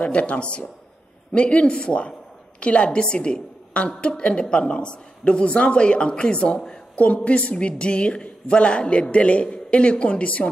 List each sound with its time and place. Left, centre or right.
0.0 s a woman's voice: left